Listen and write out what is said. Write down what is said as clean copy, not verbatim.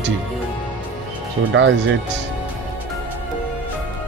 So that is it.